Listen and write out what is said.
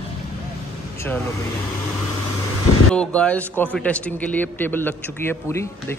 चलो भैया, तो guys coffee testing के लिए टेबल लग चुकी है पूरी।